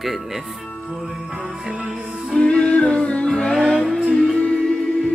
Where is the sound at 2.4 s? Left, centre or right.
Left.